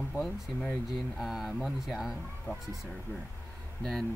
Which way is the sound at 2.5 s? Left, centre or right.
Left.